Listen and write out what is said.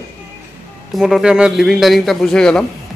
তো মোটামুটি আমরা লিভিং ডাইনিংটা বুঝে গেলাম।